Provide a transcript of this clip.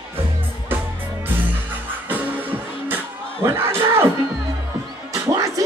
Wala na!